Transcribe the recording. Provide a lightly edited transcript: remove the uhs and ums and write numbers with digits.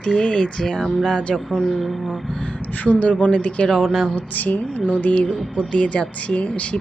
দিয়ে এই যে আমরা যখন সুন্দরবনের দিকে রওনা হচ্ছি, নদীর উপর দিয়ে যাচ্ছি।